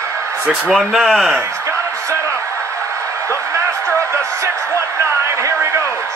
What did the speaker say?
619. He's got him set up. The master of the 619. Here he goes.